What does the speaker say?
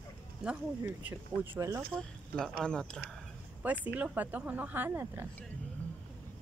No es un huichuelo, pues. La anatra. Pues sí, los patos son los anatras.